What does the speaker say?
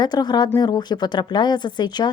Ретроградний рух і потрапляє за цей час.